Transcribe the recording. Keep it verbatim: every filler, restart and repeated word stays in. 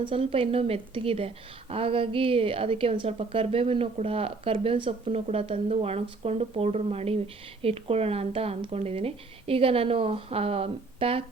ಸ್ವಲ್ಪ ಇನ್ನೂ ಮೆತ್ತಗಿದೆ, ಹಾಗಾಗಿ ಅದಕ್ಕೆ ಒಂದು ಸ್ವಲ್ಪ ಕರಿಬೇವನ್ನು ಕೂಡ, ಕರ್ಬೇವಿನ ಸೊಪ್ಪನ್ನು ಕೂಡ ತಂದು ಒಣಗಿಸ್ಕೊಂಡು ಪೌಡ್ರ್ ಮಾಡಿ ಇಟ್ಕೊಳ್ಳೋಣ ಅಂತ ಅಂದ್ಕೊಂಡಿದ್ದೀನಿ. ಈಗ ನಾನು ಪ್ಯಾಕ್.